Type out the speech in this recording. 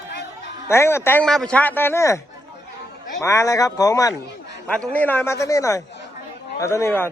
แตงมาประชาได้นะ มาเลยครับของมัน มาตรงนี้หน่อย มาตรงนี้หน่อย มาตรงนี้ก่อน